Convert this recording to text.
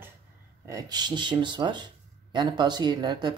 Kişnişimiz var. Yəni bazı yerlərdə.